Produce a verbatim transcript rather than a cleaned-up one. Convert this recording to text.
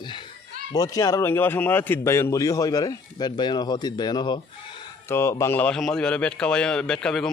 বহুত কি আর রোহিঙ্গা ভাষা মাঝে তিত বায়ন বলিও হয় এবারে, বেট বায়ন হ, তিত বায়ন হ। তো বাংলা ভাষার মাঝে এবারে বেটকা বায়ন, বেটকা বেগম।